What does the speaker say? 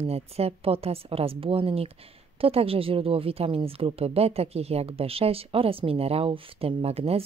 C, potas oraz błonnik. To także źródło witamin z grupy B, takich jak B6 oraz minerałów, w tym magnezu.